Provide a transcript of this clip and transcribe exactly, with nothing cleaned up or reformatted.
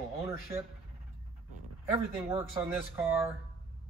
Ownership. Everything works on this car.